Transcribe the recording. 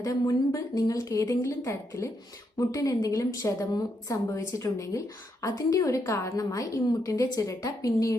മുൻപ് നിങ്ങൾക്ക് ഏതെങ്കിലും തരത്തിൽ മുട്ടിന് എന്തെങ്കിലും ക്ഷതമോ സംഭവിച്ചിട്ടുണ്ടെങ്കിൽ അതിൻ്റെ ഒരു കാരണമായി ഈ മുട്ടിൻ്റെ ചിരട്ട പിന്നീട്.